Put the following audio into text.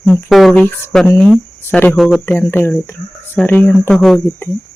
4 weeks ಬನ್ನಿ, ಸರಿ ಹೋಗುತ್ತೆ ಅಂತ ಹೇಳಿದ್ರು. ಸರಿ ಅಂತ ಹೋಗಿದ್ದೆ.